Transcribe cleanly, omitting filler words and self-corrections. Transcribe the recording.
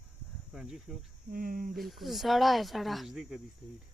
बिल्कुल। सड़ा है सड़ा।